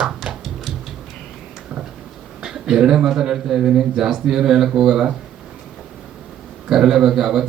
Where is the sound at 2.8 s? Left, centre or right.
Centre.